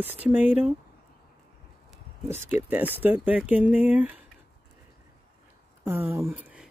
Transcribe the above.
Tomato. Let's get that stuck back in there.